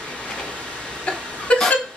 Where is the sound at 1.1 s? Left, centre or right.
Left.